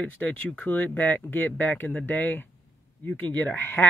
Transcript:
That you could get back in the day. You can get a